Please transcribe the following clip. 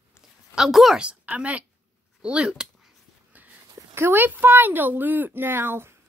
Of course, I meant loot. Can we find the loot now?